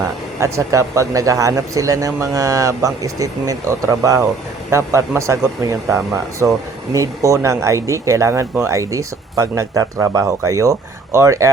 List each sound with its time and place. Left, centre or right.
0.3 s a man's voice: right